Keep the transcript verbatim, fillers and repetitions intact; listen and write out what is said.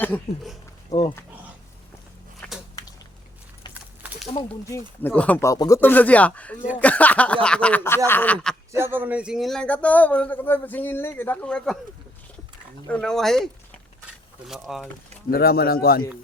Oh, Amang bunjing. Nagkuha pa. Pagutom sa siya. Siya ko siya ko siya ko ni singin lang kato, kato singin lang kay dako kato. Nang nawahi. Kunaan. Naraman ang kuan.